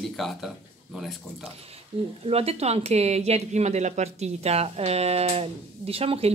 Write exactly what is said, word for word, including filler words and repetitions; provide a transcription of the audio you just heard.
Delicata, non è scontato. Lo ha detto anche ieri prima della partita, eh, diciamo che il